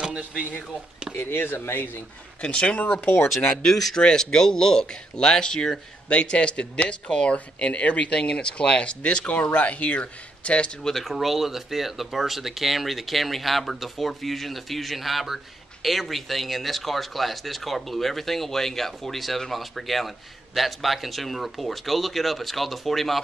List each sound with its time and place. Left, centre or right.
1.1 s speech: left
2.4 s speech: left
3.6 s speech: centre; by 10.7 s left
10.8 s speech: centre